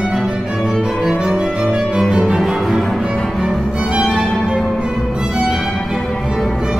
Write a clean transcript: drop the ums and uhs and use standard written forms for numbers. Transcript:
(no speech)